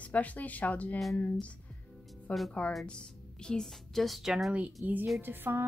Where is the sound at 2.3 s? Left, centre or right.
Left.